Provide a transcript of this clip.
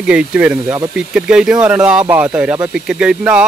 Gate വരുന്നത്. അപ്പോൾ picket gate എന്ന് പറയുന്നത് ആ ഭാഗത്താണ് വരിക. അപ്പോൾ പിക്കറ്റ് ഗേറ്റിന്റെ ആ